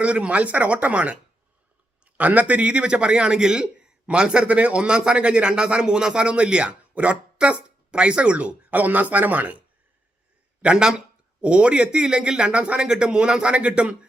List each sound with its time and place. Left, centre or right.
0.0 s speech: right
10.6 s speech: centre